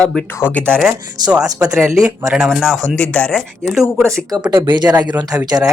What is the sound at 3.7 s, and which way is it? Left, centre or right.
Speech, centre.